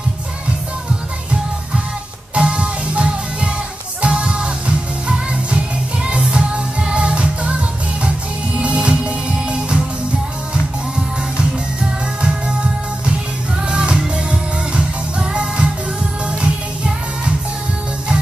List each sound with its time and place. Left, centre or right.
2.3 s music: right
13.7 s music: centre